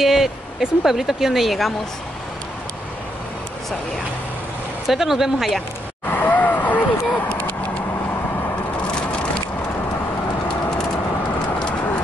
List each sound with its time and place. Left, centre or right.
0.0 s speech: centre
4.8 s speech: centre
6.0 s a sound: left